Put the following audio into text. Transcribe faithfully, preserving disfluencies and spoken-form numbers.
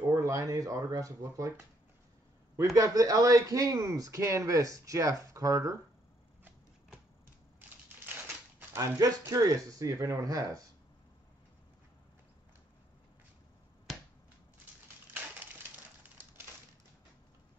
Or Laine's autographs have looked like. We've got for the L A Kings, canvas, Jeff Carter. I'm just curious to see if anyone has.